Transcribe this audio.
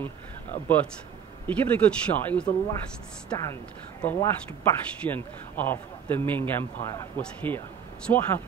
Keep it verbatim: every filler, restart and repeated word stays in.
But he gave it a good shot. It was the last stand, the last bastion of the Ming Empire was here. So what happened?